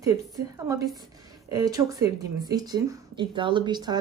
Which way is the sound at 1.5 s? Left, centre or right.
Centre.